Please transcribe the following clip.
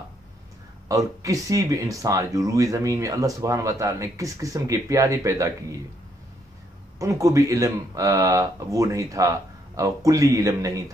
और किसी भी इंसान जो रूए ज़मीन में अल्लाह सुब्हानहू व तआला ने किस किस्म के प्यारे पैदा किए, उनको भी इल्म वो नहीं था, कुल्ली इल्म नहीं था।